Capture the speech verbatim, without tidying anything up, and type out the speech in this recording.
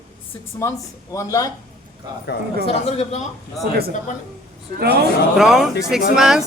Six months one lakh. Sir, అందరూ చెప్దామా? చెప్పండి. Crown six months.